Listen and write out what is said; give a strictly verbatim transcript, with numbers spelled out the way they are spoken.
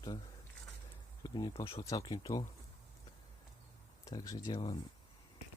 To, żeby nie poszło całkiem tu. Także działamy.